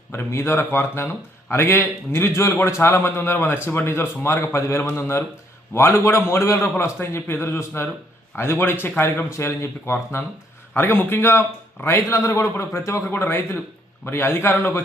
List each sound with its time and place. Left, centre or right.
0.1 s a man's voice: left